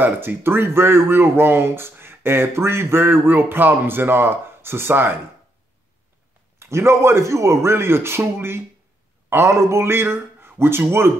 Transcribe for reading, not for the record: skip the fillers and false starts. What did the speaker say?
Three very real wrongs and three very real problems in our society. You know what? If you were really a truly honorable leader, what you would have